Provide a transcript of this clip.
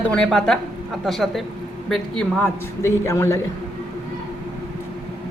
ধনে পাতা আর তার সাথে ভেটকি মাছ, দেখি কেমন লাগে।